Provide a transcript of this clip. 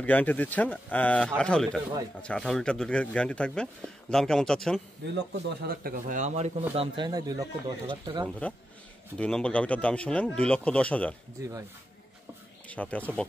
Guarantee দিচ্ছেন 18 litre. আচ্ছা, 18 litre দুধের গ্যারান্টি থাকবে। দাম কেমন চাচ্ছেন? 2,10,000 টাকা ভাই, আমারই কোনো দাম চাই না, 2,10,000 টাকা। বন্ধুরা 2 নম্বর গাভীটার দাম শুনলেন 2,10,000। জি ভাই। সাথে আছে।